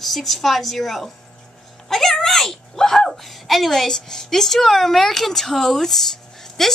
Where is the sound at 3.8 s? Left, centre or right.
Centre.